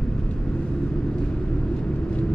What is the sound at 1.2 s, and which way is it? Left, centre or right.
Vehicle, left.